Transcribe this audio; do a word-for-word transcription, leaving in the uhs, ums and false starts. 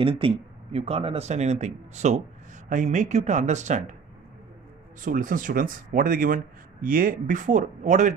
Anything. You can't understand anything. So I make you to understand. So listen students, what is given? A before, whatever.